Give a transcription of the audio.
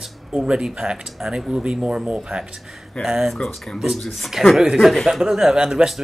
Already packed, and it will be more and more packed. Yeah, and of course, Ken Booth is Ken Booth, exactly. But no, and the rest of the